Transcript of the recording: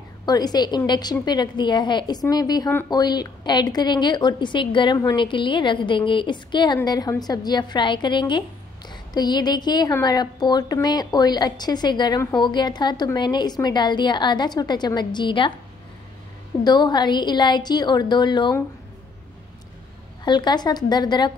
और इसे इंडक्शन पे रख दिया है। इसमें भी हम ऑयल ऐड करेंगे और इसे गर्म होने के लिए रख देंगे। इसके अंदर हम सब्जियां फ्राई करेंगे। तो ये देखिए हमारा पोट में ऑयल अच्छे से गर्म हो गया था। तो मैंने इसमें डाल दिया आधा छोटा चम्मच जीरा, 2 हरी इलायची और 2 लौंग, हल्का सा दरदरा।